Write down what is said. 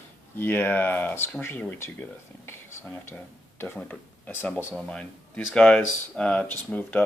Yeah, skirmishers are way too good, I think. So I have to definitely assemble some of mine. These guys just moved up.